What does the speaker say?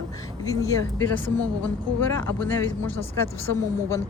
Він є біля самого Ванкувера, або навіть, можна сказати, в самому Ванкувері.